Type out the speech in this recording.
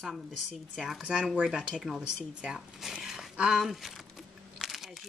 Some of the seeds out, because I don't worry about taking all the seeds out. As